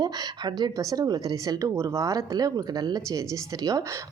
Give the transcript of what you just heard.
100% உங்களுக்கு ரிசல்ட்டு ஒரு வாரத்தில் உங்களுக்கு நல்ல சேஞ்சஸ் தெரியும்.